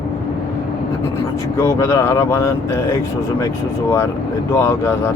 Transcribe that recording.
Çünkü o kadar arabanın egzozu meksozu var, doğalgaz.